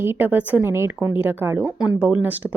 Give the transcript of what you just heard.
8 hours ನೆನೆ ಇಟ್ಕೊಂಡಿರೋ ಕಾಳು ಒಂದು ಬೌಲ್ನಷ್ಟು.